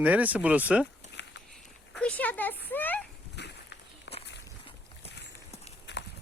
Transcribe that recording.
Neresi burası? Kuşadası.